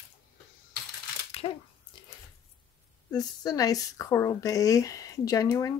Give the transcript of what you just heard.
Okay. This is a nice Coral Bay genuine.